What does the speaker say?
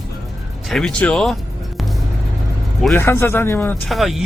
재밌죠? 우리 한 사장님은 차가